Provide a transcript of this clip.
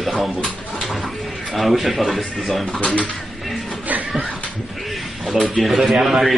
The home button. And I wish I thought of this design for you. Although Jim, But then the